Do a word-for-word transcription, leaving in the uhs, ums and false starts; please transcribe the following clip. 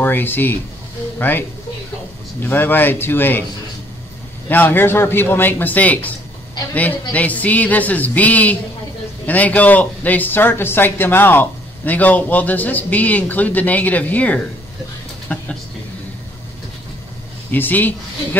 A C, right? Divided by two A. Now here's where people make mistakes. They, they see this is B, and they go, they start to psych them out, and they go, well, does this B include the negative here? You see? Because